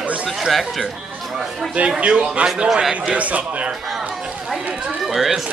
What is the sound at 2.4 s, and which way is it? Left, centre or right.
Speech, centre.